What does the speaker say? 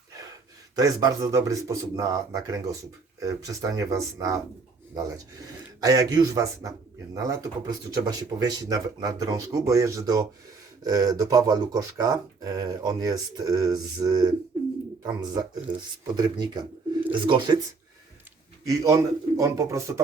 To jest bardzo dobry sposób na kręgosłup. Przestanie was nalać. A jak już was nala, to po prostu trzeba się powiesić na drążku, bo jeżdżę do Pawła Lukoszka. On jest tam z Podrybnika, z Goszyc. I on po prostu tam.